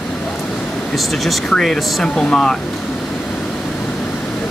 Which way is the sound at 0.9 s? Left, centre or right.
Centre.